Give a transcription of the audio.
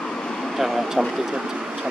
ចាំតិច។